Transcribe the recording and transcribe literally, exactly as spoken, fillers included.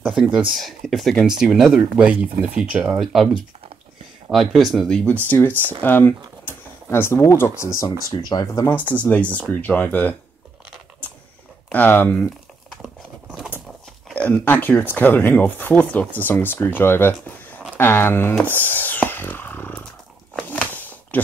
I think that if they're going to do another wave in the future, I, I would, I personally would do it um, as the War Doctor's sonic screwdriver, the Master's laser screwdriver, um, an accurate colouring of the Fourth Doctor's sonic screwdriver, and just